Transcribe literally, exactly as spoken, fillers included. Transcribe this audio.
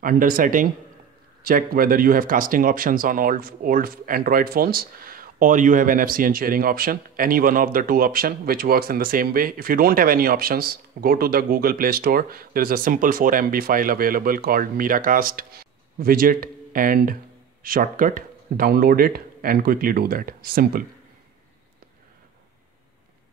Under setting, check whether you have casting options on old, old Android phones or you have N F C and sharing option. Any one of the two option which works in the same way. If you don't have any options, go to the Google Play Store. There is a simple four M B file available called Miracast widget and shortcut. Download it and quickly do that. Simple.